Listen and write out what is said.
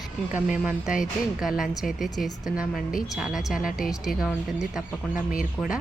ఇంకా మేమంతా అయితే ఇంకా లంచ్ అయితే చేస్తున్నామండి. చాలా చాలా టేస్టీగా ఉంటుంది. తప్పకుండా మీరు కూడా.